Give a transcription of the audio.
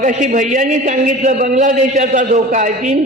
अशी भैयांनी सांगितलं, बांगलादेशाचा धोका आहे. 3.